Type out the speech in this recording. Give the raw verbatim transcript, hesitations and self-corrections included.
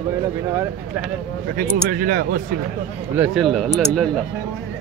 كيقولوا في عجله والسلم. لا لا لا لا لا.